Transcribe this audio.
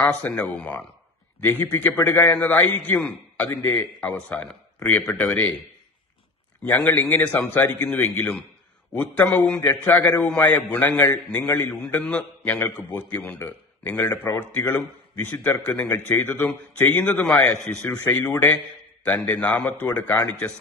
ആസന്നവുമാണ്. ദഹിപ്പിക്കപ്പെടുക എന്നതായിരിക്കും അതിന്റെ അവസാനം. പ്രിയപ്പെട്ടവരെ, ഞങ്ങൾ ഇങ്ങനെ സംസാരിക്കുന്നുവെങ്കിലും ഉത്തമവും രക്ഷാകരവുമായ ഗുണങ്ങൾ നിങ്ങളിൽ ഉണ്ടെന്ന് ഞങ്ങൾക്ക് ബോധ്യമുണ്ട്. നിങ്ങളുടെ പ്രവൃത്തികളും വിശുദ്ധർക്ക് നിങ്ങൾ ചെയ്തതും ചെയ്യുന്നതുമായ ശുശ്രൂഷയിലൂടെ തന്റെ നാമത്തോട് കാണിച്ച